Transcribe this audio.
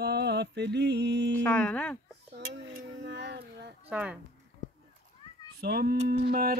سافلين. شایانه؟ شایان. ثم.